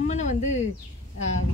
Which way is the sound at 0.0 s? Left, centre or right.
Left.